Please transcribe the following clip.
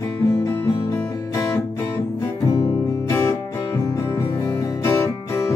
(no speech)